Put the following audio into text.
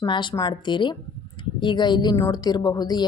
Smash ಮಾಡ್ತೀರಿ. ಈಗ ಇಲ್ಲಿ ನೋಡ್ತಿರಬಹುದು.